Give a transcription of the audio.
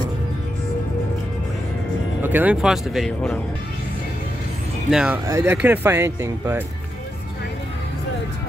Okay, let me pause the video. Hold on. Now, I couldn't find anything, but.